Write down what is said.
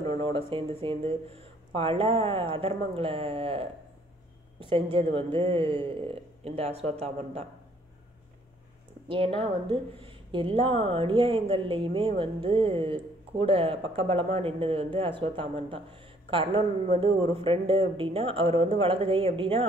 சேர்ந்து சேர்ந்து பல அதர்மங்களை செஞ்சது வந்து இந்த அஸ்வத்தாமன் தான். ஏன்னா வந்து எல்லா அநியாயங்கள்லையுமே வந்து கூட பக்கபலமாக நின்னது வந்து அஸ்வத்தாமன் தான். கர்ணன் வந்து ஒரு ஃப்ரெண்டு அப்படின்னா அவர் வந்து வலது கை அப்படின்னா.